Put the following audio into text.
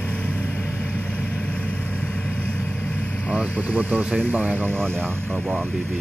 Harus betul-betul seimbang ya kawan-kawan ya kalau bawa amfibi.